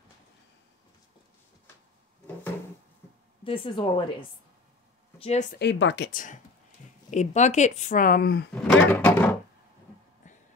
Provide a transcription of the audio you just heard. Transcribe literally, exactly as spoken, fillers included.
This is all it is. Just a bucket. A bucket from where?